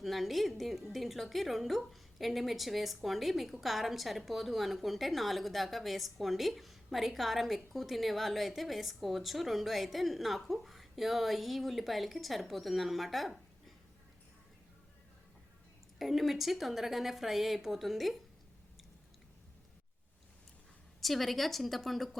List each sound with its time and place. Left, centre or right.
0.0 s a woman's voice: centre
16.0 s a woman's voice: centre
21.0 s a woman's voice: centre